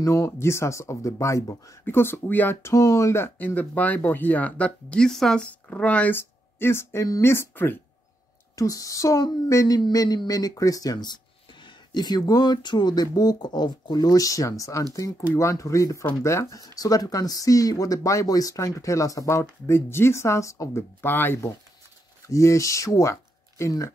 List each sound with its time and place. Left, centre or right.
0.0 s speech: left
1.9 s speech: left
2.6 s speech: left
3.3 s speech: left; by 5.5 s centre
5.7 s speech: centre
6.1 s speech: left
8.5 s speech: left
9.8 s speech: left
19.6 s speech: left
21.0 s speech: left
22.3 s speech: left